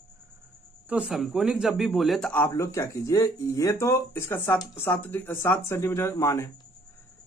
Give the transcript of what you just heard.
तो समकोणिक जब भी बोले तो आप लोग क्या कीजिए, ये तो इसका 7 सेंटीमीटर मान है।